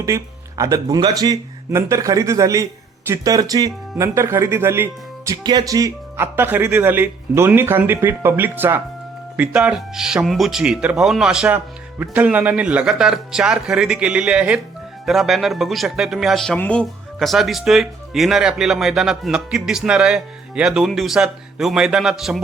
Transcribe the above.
होती आदत भुंगाची, नंतर खरेदी झाली चित्तरची, नंतर खरेदी झाली चिक्क्याची, आत्ता खरेदी झाली दोन्ही खांदी पीठ पब्लिकचा पिताड शंभूची. तर भावांनो, अशा विठ्ठल नानांनी लगातार चार खरेदी केलेली आहेत. तर हा बॅनर बघू शकताय तुम्ही, हा शंभू कसा दिसतोय. येणारे आपल्याला मैदानात नक्कीच दिसणार आहे. या 2 दिवसात तो मैदानात शंभू.